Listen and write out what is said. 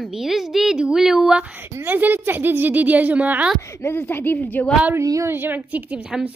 فيديو جديد، واللي هو نزل التحديث جديد يا جماعة، نزل تحديث الجوال، واليوم يا جماعة كتير كتير متحمسة.